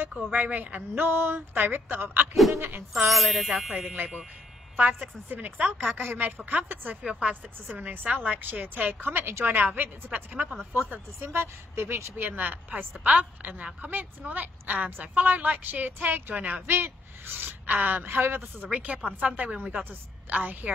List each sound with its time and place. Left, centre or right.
0.2 s a woman's voice: right
1.0 s speech: right
2.9 s speech: centre
3.9 s a woman's voice: right
7.6 s a woman's voice: right
9.0 s speech: right
9.6 s a woman's voice: right
10.7 s speech: right
12.2 s a woman's voice: right
18.7 s a woman's voice: right